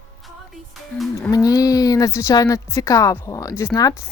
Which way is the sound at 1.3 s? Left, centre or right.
Centre.